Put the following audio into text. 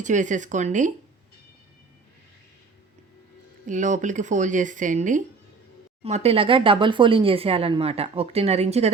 వేసేసుకోండి. లోపలికి ఫోల్డ్ చేసేయండి. మొత్తం ఇలాగా డబల్ ఫోల్డింగ్ చేసేయాలన్నమాట. 1.5 ఇంచు కదా.